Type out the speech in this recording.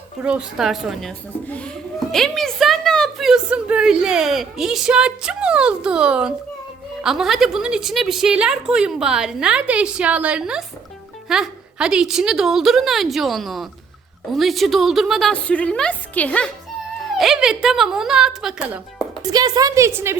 Brawl Stars oynuyorsunuz. Emir, sen ne yapıyorsun böyle? İnşaatçı mı oldun? Ama hadi bunun içine bir şeyler koyun bari. Nerede eşyalarınız? Heh, hadi içini doldurun önce onun. Onun içi doldurmadan sürülmez ki. Heh. Evet, tamam, onu at bakalım. Rüzgar, sen de içine bir